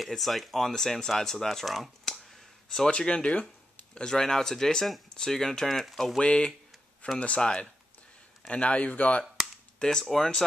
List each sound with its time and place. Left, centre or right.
0.0 s speech: centre
2.1 s a sound: centre
3.0 s speech: left
6.1 s speech: left
9.8 s speech: centre
10.0 s speech: centre